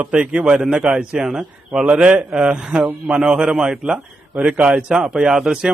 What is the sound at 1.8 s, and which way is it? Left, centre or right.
Speech, right.